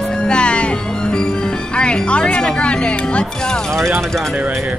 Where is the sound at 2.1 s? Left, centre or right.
Left; by 4.3 s centre.